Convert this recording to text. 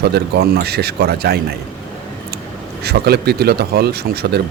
সংসদের গণনা শেষ করা যায় নাই। সকালে প্রীতিলতা হল সংসদের।